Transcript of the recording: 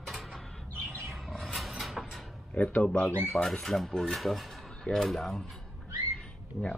Ito, bagong pares lang po ito. Kaya lang, yun nga,